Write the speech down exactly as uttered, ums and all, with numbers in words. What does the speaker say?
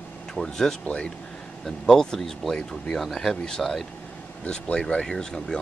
towards this blade, then both of these blades would be on the heavy side. This blade right here is gonna be on